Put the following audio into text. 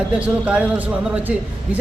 అధ్యక్షులు, కార్యదర్శులు అందరూ వచ్చి.